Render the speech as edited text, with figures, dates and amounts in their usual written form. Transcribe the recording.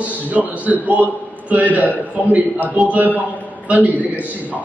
使用的是多锥的分离，多锥分离的一个系统。